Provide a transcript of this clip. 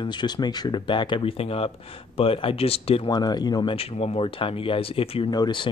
Just make sure to back everything up. But I just did want to, mention one more time, you guys, if you're noticing